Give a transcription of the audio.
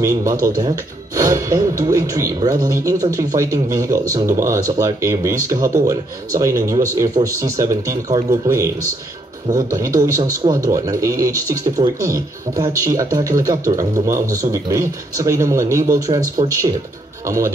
Main Battle Tank at M2A3 Bradley Infantry Fighting Vehicles ang dumaan sa Clark Air Base kahapon, sakay ng US Air Force C-17 cargo planes. Bukod pa rito, isang squadron ng AH-64E Apache Attack Helicopter ang dumaong sa Subic Bay sakay ng mga naval transport ship. Ang mga